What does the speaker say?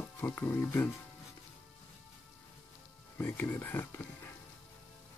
Fucker, where you been? Making it happen.